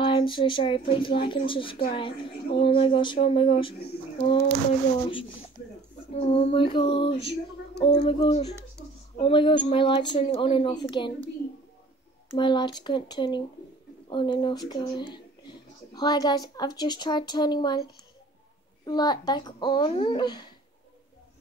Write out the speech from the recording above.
I'm so sorry. Please like and subscribe. Oh my gosh, oh my gosh, oh my gosh, oh my gosh, oh my gosh, oh my gosh, my light's turning on and off again. My light's turning on and off, guys. Hi guys, I've just tried turning my light back on.